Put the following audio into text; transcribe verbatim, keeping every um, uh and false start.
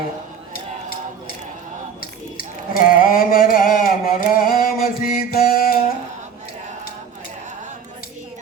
Rama Rama Rama Sita.